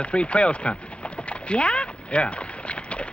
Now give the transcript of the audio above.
The Three Trails country. Yeah? Yeah.